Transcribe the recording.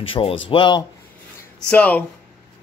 Control as well. So